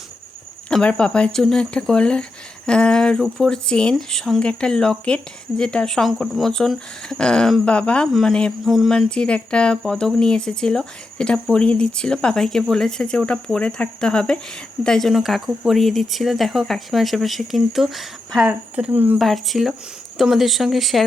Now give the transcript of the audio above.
আবার পাপার জন্য একটা গলার রূপোর চেন, সঙ্গে একটা লকেট, যেটা সংকটমোচন বাবা মানে হনুমানজির একটা পদক নিয়ে এসেছিলো, সেটা পরিয়ে দিচ্ছিল। পাপাইকে বলেছে যে ওটা পরে থাকতে হবে, তাই জন্য কাকু পরিয়ে দিচ্ছিল। দেখো কাকিমা আশেপাশে কিন্তু ভাত বাড়ছিল। তোমাদের সঙ্গে শেয়ার।